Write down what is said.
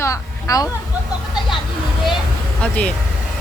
เอา ฝนตกมันตะหยานอีหลีเด้ เอาจี